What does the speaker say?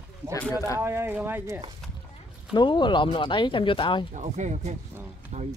ចាំយកទៅឲ្យ ហើយក៏មិន នោះឡំនោះអត់អីចាំយកទៅឲ្យ OK OK។